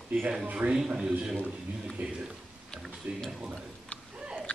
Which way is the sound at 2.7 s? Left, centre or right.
Centre.